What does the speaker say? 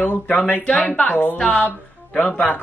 Don't make prank calls. Don't backstab. Don't backstab.